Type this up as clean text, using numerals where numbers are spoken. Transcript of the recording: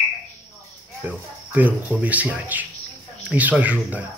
Pelo comerciante. Isso ajuda.